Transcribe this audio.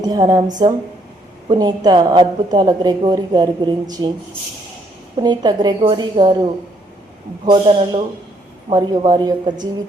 ధ్యానాంశం పునీత అద్భుతాల గ్రెగోరీ గారి గురించి. పునీత గ్రెగోరీ గారు బోధనలు మరియు వారి యొక్క జీవిత.